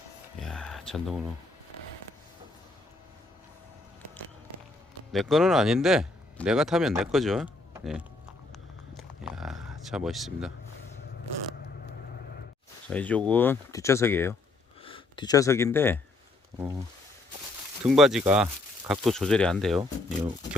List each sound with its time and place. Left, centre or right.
0.3 s a sound: centre
5.1 s speech: centre
9.0 s a sound: centre
12.9 s speech: centre
16.6 s speech: centre
17.8 s speech: centre